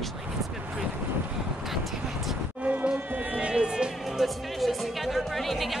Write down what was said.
Actually, it's been proven. God damn it. Let's finish this together, running together.